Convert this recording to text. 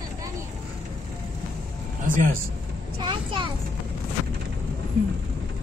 Gracias. Gracias.